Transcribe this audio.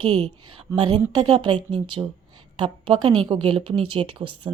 మరింతగా ప్రయత్నించు. తప్పక నీకు గెలుపు నీ చేతికి వస్తుంది.